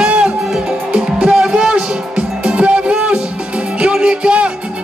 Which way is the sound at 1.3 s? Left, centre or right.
Centre.